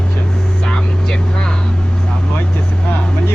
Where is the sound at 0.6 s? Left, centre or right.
Left.